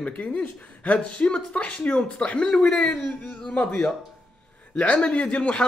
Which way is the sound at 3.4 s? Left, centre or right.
Left.